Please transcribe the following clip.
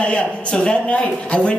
Yeah. So that night, I went.